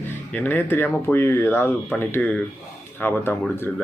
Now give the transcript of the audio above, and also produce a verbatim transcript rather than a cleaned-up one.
என்னன்னே தெரியாமல் போய் ஏதாவது பண்ணிவிட்டு ஆபத்தாக முடிஞ்சிருது.